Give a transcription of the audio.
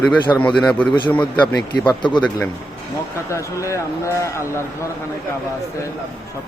পরিবেশ আর মদিনার পরিবেশের মধ্যে আপনি কি পার্থক্য দেখলেন? মক্কাতে আসলে আমরা আল্লাহর ঘর খানায় কাবা আছে, সব।